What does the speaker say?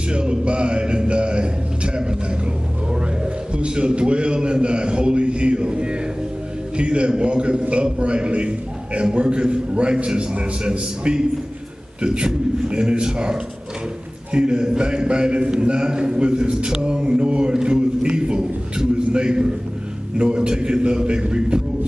Shall abide in thy tabernacle? Who shall dwell in thy holy hill? He that walketh uprightly and worketh righteousness and speak the truth in his heart. He that backbiteth not with his tongue, nor doeth evil to his neighbor, nor taketh up a reproach.